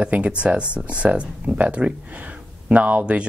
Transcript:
I think it says battery. Now they